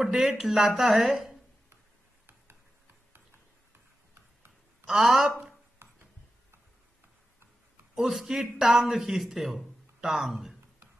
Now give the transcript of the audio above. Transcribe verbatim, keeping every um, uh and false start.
Update लाता है, आप उसकी टांग खींचते हो, टांग।